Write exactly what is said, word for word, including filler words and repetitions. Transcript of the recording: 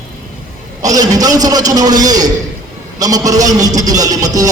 ಆದ್ರೆ ವಿಧಾನಸಭಾ ಚುನಾವಣೆಯಲ್ಲಿ ನಮ್ಮ ಪರವಾಗಿ ನಿಲ್ತಿದ್ದಿಲ್ಲ ಅಲ್ಲಿ ಮತದಾರ.